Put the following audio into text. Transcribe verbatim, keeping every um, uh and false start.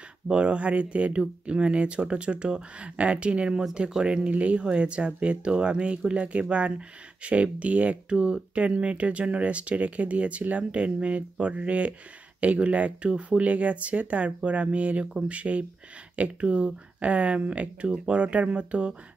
বড় হাঁড়িতে ঢুক মানে ছোট ছোট টিনের মধ্যে করে নিলেই হয়ে যাবে। তো আমি এইগুলাকে বান শেপ দিয়ে একটু টেন মিনিটের জন্য রেস্টে রেখে দিয়েছিলাম। টেন মিনিট পরে এইগুলা একটু ফুলে গেছে। তারপর আমি এরকম শেপ একটু একটু পরোটার মতো।